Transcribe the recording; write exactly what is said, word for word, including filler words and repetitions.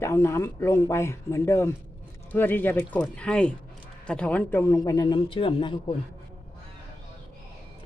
จะเอาน้ำลงไปเหมือนเดิม เพื่อที่จะไปกดให้กระท้อนจมลงไปในน้ำเชื่อมนะทุกคน